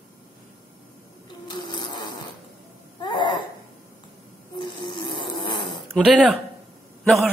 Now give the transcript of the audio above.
हुँदैन, नगर।